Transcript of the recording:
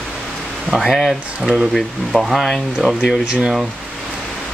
Ahead, a little bit behind of the original.